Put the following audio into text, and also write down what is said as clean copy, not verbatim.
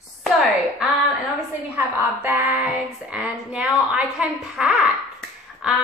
So, and obviously we have our bags, and now I can pack.